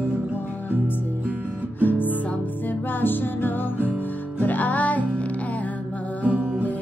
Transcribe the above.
Wanted something rational, but I am a